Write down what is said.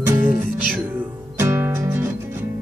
Really true.